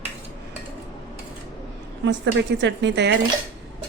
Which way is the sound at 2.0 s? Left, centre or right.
Right.